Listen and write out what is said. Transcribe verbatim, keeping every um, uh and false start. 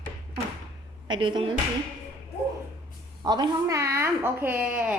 อ่ะไปดูตรงนู้นสิ อ๋อเป็นห้องน้ำโอเค